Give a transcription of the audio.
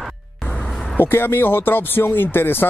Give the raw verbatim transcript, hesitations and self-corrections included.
Ok, amigos, otra opción interesante.